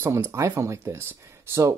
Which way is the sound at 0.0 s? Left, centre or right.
Right.